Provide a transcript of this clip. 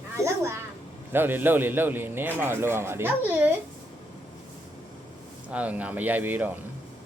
အာလောက်ပါ လှုပ်လေလှုပ်လေလှုပ်လေနင်းမလှုပ်ရမှာလေ။ လောက်လေ။ အဲ့တော့ငါမရိုက်ပေးတော့နော်။